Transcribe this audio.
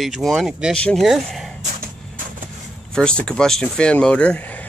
Stage 1 ignition here. First the combustion fan motor.